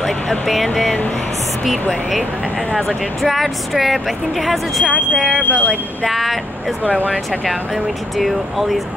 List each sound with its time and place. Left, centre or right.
0.0 s speech: centre
3.2 s speech: centre
5.4 s speech: left
6.0 s speech: centre
8.2 s speech: centre